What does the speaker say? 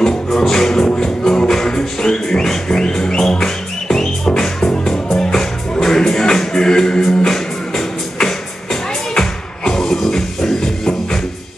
Look outside the window and it's raining again. Raining again. How do you feel?